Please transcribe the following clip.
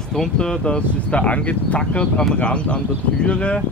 Drunter, das ist da angetackert am Rand an der Türe.